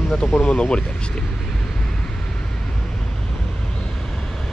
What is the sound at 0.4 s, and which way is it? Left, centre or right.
Speech, left.